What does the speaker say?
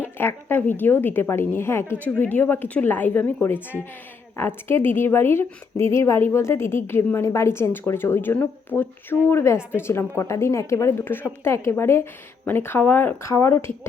একটা ভিডিও দিতে পারিনি। হ্যাঁ, কিছু ভিডিও বা কিছু লাইভ আমি করেছি। আজকে দিদির বাড়ি বলতে দিদি মানে বাড়ি চেঞ্জ করেছে, ওই জন্য প্রচুর ব্যস্ত ছিলাম কটা দিন, একেবারে দুটো সপ্তাহ একেবারে মানে খাওয়ারও ঠিকঠাক।